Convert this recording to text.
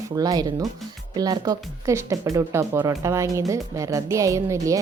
ഫുള്ളായിരുന്നു. പിള്ളേർക്കൊക്കെ ഇഷ്ടപ്പെടും കേട്ടോ. പൊറോട്ട വാങ്ങിയത് വെറുതെ ആയൊന്നുമില്ല.